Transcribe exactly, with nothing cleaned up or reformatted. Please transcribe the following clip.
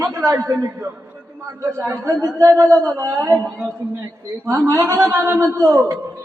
मग लायसन एकदम. लायसन दिसतंय मला मला. मगापासून मी ऐकते. हा, मला कसा बाबा म्हणतो?